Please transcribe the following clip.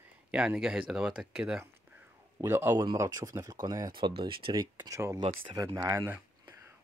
يعني جهز أدواتك كده، ولو أول مرة تشوفنا في القناة اتفضل اشترك، إن شاء الله تستفاد معانا.